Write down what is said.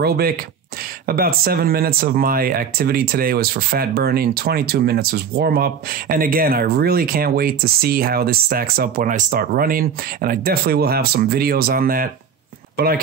Aerobic. About 7 minutes of my activity today was for fat burning, 22 minutes was warm up. And again, I really can't wait to see how this stacks up when I start running. And I definitely will have some videos on that. But I